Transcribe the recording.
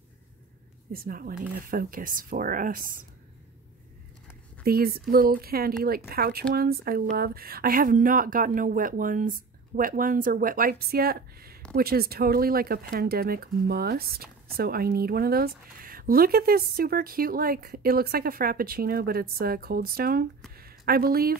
It's not wanting to focus for us. These little candy like pouch ones, I love. I have not gotten a wet ones or wet wipes yet, which is totally like a pandemic must. So I need one of those. Look at this super cute, like, it looks like a Frappuccino, but it's a Cold Stone, I believe.